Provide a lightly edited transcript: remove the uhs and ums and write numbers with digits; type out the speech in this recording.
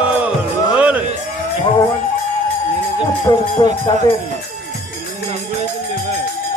ভগবান উত্তর তাদের।